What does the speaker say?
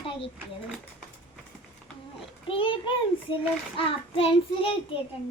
കിട്ടിയത്. പിന്നെ pencil, pencil കിട്ടിയിട്ടുണ്ട്.